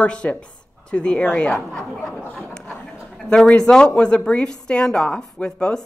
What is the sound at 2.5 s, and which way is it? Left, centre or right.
A man's voice, centre.